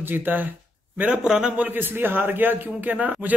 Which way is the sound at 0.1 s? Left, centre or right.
Right.